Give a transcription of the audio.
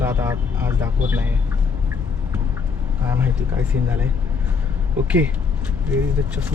आता आज दाखवत नाही, काय माहिती काय सीन झालाय. Okay, where is the चष्मा?